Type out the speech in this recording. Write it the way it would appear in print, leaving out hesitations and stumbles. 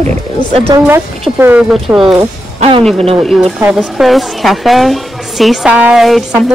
It is a delectable little, I don't even know what you would call this place, cafe, seaside, something.